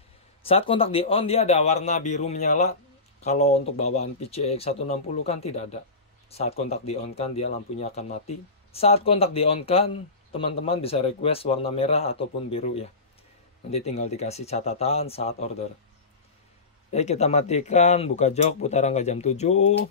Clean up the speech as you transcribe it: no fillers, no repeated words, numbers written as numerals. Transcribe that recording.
Saat kontak di on dia ada warna biru menyala. Kalau untuk bawaan PCX 160 kan tidak ada. Saat kontak di on kan dia lampunya akan mati. Saat kontak di on kan teman-teman bisa request warna merah ataupun biru ya. Nanti tinggal dikasih catatan saat order. Oke, kita matikan, buka jok, putar angka jam 7.